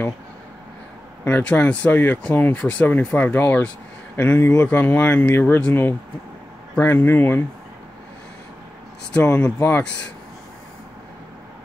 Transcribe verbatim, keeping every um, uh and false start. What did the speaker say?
And they're trying to sell you a clone for seventy-five dollars, and then you look online, the original brand new one still in the box.